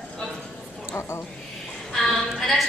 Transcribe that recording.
Of course. Uh-oh. And